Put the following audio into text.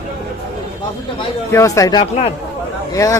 কি অবস্থা, এটা আপনার?